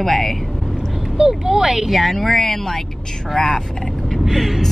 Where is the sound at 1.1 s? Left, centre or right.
Centre.